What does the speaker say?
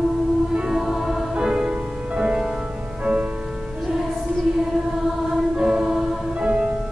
Respiranda.